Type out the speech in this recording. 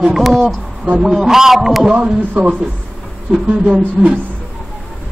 Indeed, But we hardly your resources to prudent use.